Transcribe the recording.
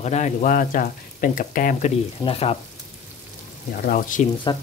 ก็ได้หรือว่าจะเป็นกับแก้มก็ดีนะครับ เดี๋ยวเราชิมสัก